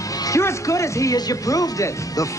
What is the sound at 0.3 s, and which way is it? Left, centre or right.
Speech, left.